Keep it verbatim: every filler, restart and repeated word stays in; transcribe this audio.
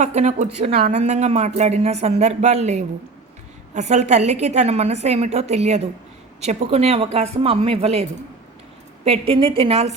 పక్కన కూర్చుని ఆనందంగా మాట్లాడిన సందర్భాల్లేవు. అసలు తల్లికి తన మనసు ఏమిటో తెలియదు. చెప్పుకునే అవకాశం అమ్మ ఇవ్వలేదు. పెట్టింది తినాల్సిందే.